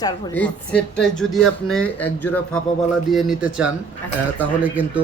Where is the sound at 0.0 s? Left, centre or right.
Centre.